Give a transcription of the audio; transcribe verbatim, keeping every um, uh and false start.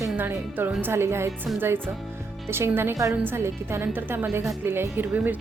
शेंगदाणे तळून झालेले आहेत समजायचं. ते शेंगदाणे काढून झाले की त्यानंतर त्यामध्ये घातलेली आहे हिरवी मिरची.